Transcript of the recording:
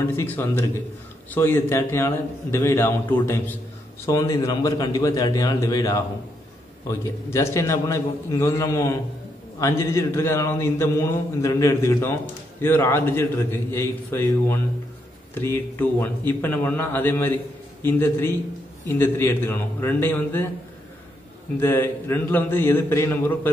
26 வந்திருக்கு. ஸோ இது 13ஆல் டிவைட் ஆகும் 2 டைம்ஸ். ஸோ வந்து இந்த நம்பர் கண்டிப்பாக 13ஆல் டிவைட் ஆகும். ஓகே, ஜஸ்ட் என்ன பண்ணால் இப்போ இங்கே வந்து நம்ம 5 டிஜிட் இருக்குது, அதனால் வந்து இந்த 3 இந்த 2 எடுத்துக்கிட்டோம். இது ஒரு 6 டிஜிட் இருக்குது, 8 5 1 3 2 1. இப்போ என்ன பண்ணால் அதே மாதிரி இந்த 3 இந்த 3 எடுத்துக்கணும். ரெண்டையும் வந்து இந்த ரெண்டில் வந்து எது பெரிய நம்பரோ.